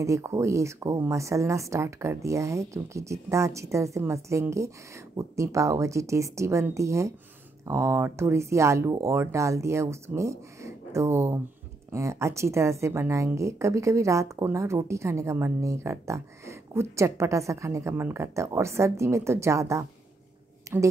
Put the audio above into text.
देखो ये इसको मसलना स्टार्ट कर दिया है, क्योंकि जितना अच्छी तरह से मसलेंगे उतनी पाव भाजी टेस्टी बनती है। और थोड़ी सी आलू और डाल दिया उसमें, तो अच्छी तरह से बनाएंगे। कभी कभी रात को ना रोटी खाने का मन नहीं करता, कुछ चटपटा सा खाने का मन करता है, और सर्दी में तो ज़्यादा।